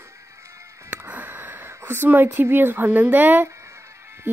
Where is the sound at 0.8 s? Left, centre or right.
Right.